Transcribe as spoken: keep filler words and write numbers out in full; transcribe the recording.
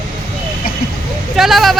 चला बाबा.